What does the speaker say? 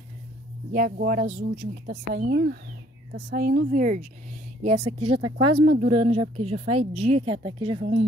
E agora as últimas que tá saindo verde. E essa aqui já tá quase madurando já, porque já faz dia que ela tá aqui, já faz um